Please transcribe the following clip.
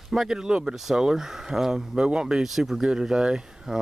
Might get a little bit of solar, but it won't be super good today.